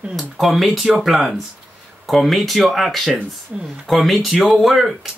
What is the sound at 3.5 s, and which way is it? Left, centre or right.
Speech, centre.